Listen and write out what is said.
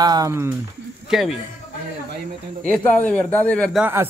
Kevin. Esta de verdad,